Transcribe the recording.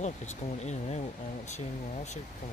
Look, it's going in and out. I don't see anywhere else it can come.